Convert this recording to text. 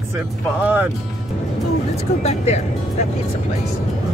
It fun. Oh, let's go back there. That pizza place.